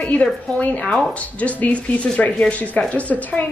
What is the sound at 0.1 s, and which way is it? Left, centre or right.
Speech, left.